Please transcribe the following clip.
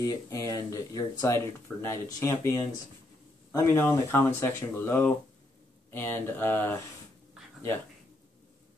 And you're excited for Night of Champions, let me know in the comment section below. And yeah.